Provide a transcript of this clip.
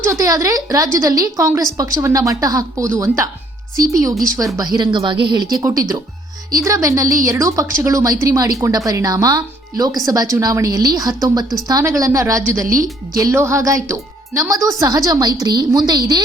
ಜೊತೆಯಾದ್ರೆ ರಾಜ್ಯದಲ್ಲಿ ಕಾಂಗ್ರೆಸ್ ಪಕ್ಷವನ್ನ ಮಟ್ಟ ಹಾಕಬಹುದು ಅಂತ ಸಿಪಿ ಯೋಗೀಶ್ವರ್ ಬಹಿರಂಗವಾಗಿ ಹೇಳಿಕೆ ಕೊಟ್ಟಿದ್ರು. ಇದರ ಬೆನ್ನಲ್ಲಿ ಎರಡೂ ಪಕ್ಷಗಳು ಮೈತ್ರಿ ಮಾಡಿಕೊಂಡ ಪರಿಣಾಮ ಲೋಕಸಭಾ ಚುನಾವಣೆಯಲ್ಲಿ 19 ಸ್ಥಾನಗಳನ್ನ ರಾಜ್ಯದಲ್ಲಿ ಗೆಲ್ಲೋ ಹಾಗಾಯ್ತು. ನಮ್ಮದು ಸಹಜ ಮೈತ್ರಿ, ಮುಂದೆ ಇದೇ.